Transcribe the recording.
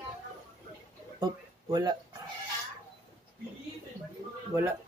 Oh, wala. Wala.